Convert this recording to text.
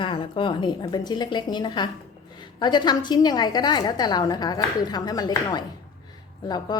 แล้วก็นี่มันเป็นชิ้นเล็ก ๆ นี้นะคะ เราจะทำชิ้นยังไงก็ได้แล้วแต่เรานะคะ ก็คือทำให้มันเล็กหน่อย เราก็